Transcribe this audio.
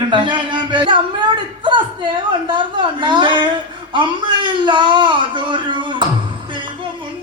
എന്റെ അമ്മയോട് ഇത്ര സ്നേഹം ഉണ്ടായിരുന്നു അണ്ണാ. പിന്നെ അമ്മയില്ലാതൊരു ദൈവമുണ്ട്.